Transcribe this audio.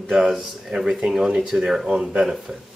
Does everything only to their own benefit.